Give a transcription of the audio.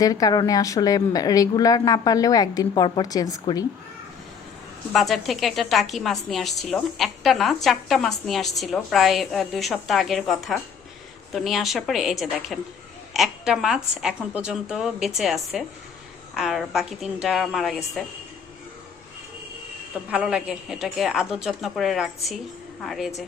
এর কারণে আসলে রেগুলার না পারলেও একদিন পর পর চেঞ্জ করি। বাজার থেকে একটা টাকি মাছ নিয়ে আসছিল, একটা না চারটা মাছ নিয়ে আসছিল, প্রায় 2 সপ্তাহ আগের কথা। তো নিয়ে আসার পরে এই যে দেখেন, একটা মাছ এখন পর্যন্ত বেঁচে আছে আর বাকি তিনটা মারা গেছে। তো ভালো লাগে, এটাকে আদর যত্ন করে রাখছি। আর এই যে।